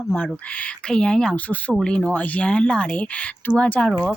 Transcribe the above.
မတို့ခရမ်းရောင်ဆူဆူလေးနော်အရမ်းလှတယ်။ သူကကြတော့